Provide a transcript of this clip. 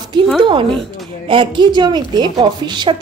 কিন্তু অনেক। একই জমিতে কফির সাথে।